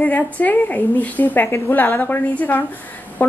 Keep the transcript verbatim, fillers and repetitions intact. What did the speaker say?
যাচ্ছে। এই মিষ্টির প্যাকেটগুলো আলাদা করে নিয়েছি, কারণ কোনো